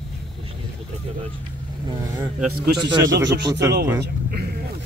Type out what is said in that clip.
Teraz tylko jeszcze trzeba dobrze przycelować.